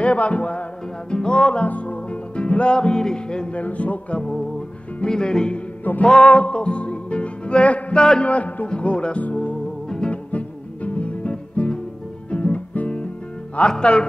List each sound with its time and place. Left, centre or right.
0.0 s speech: left
1.1 s music: left
3.5 s speech: left
4.2 s music: centre
8.3 s speech: left
9.2 s music: left
9.8 s music: centre
10.3 s music: left
12.3 s guitar: left
13.7 s music: left